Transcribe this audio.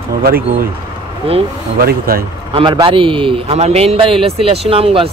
তোমার বাড়ি কই? তোমার বাড়ি কোথায়? আমার বাড়ি, আমার মেইন বাড়ি হলো সিলেট সুনামগঞ্জ।